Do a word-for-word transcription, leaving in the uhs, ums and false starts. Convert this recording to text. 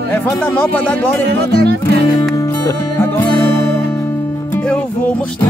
Levanta a mão pra dar glória, irmão. Agora eu vou mostrar.